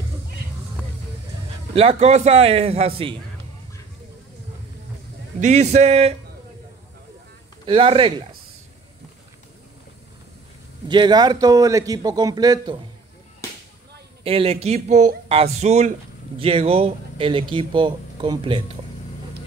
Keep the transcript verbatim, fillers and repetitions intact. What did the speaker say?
La cosa es así. Dice las reglas. Llegar todo el equipo completo. El equipo azul llegó el equipo completo.